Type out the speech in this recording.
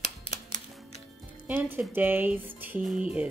And today's tea is